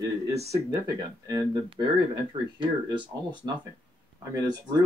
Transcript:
Is significant, and the barrier of entry here is almost nothing. I mean, it's really.